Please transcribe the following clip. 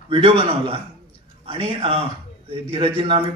Video बनवला आणि धीरजींना आम्ही.